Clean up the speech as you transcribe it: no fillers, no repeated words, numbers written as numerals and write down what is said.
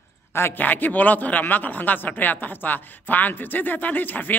क्या की बोलो तो रम्मा का हंगा सटो आता था पान पीछे देता नहीं छफी।